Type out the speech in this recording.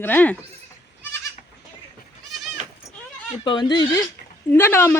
இப்போ வந்து இது இந்தாண்ட வாம்மா.